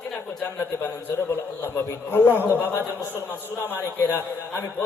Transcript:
তিনাকে জান্নাতি বানান, জোরে বলো আল্লাহ আমিন। আল্লাহ। তো বাবা যে মুসলমান সোনা মানিকেরা, আমি।